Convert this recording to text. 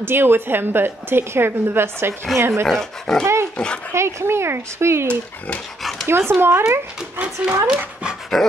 Deal with him, but take care of him the best I can without... Hey, hey, come here, sweetie. You want some water? You want some water?